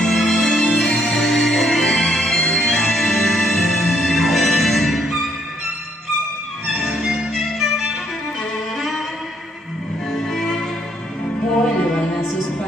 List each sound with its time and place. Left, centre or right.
0.0 s music: centre
0.5 s music: left
1.1 s music: centre
2.3 s music: left; by 5.1 s centre
6.7 s music: centre
10.1 s music: centre
11.6 s music: centre